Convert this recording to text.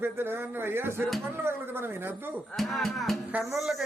పెద్దలు ఏమన్నారు, అయ్యా సిరపళ్ళు పగిలితే మనం వినద్దు, కన్నుళ్ళకి.